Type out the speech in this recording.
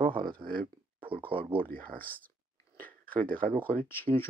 حالت های پرکاربردی هست. خیلی دقت بکنید. Change.